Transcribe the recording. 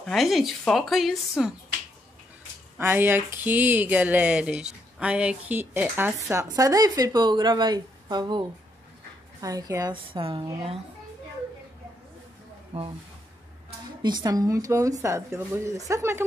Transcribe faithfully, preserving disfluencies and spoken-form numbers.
Ai, gente, foca isso. Aí aqui, galera. Aí aqui é a sala. Sai daí, filho, pra eu gravar aí, por favor. Aí aqui é a sala. Ó. Gente, tá muito bagunçado, pelo amor de Deus. Sabe como é que é?